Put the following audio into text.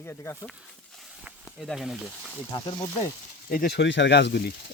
এদিকে আসো। এই দেখেন, এই যে এই ঘাসের মধ্যে এই যে সরিষার গাছগুলি।